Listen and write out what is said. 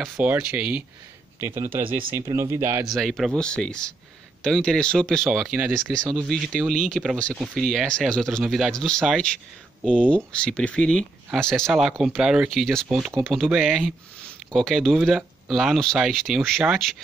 Forte aí, tentando trazer sempre novidades aí para vocês. Então, interessou, pessoal? Aqui na descrição do vídeo tem o link para você conferir essa e as outras novidades do site. Ou, se preferir, acessa lá comprarorquideas.com.br. Qualquer dúvida, lá no site tem o chat.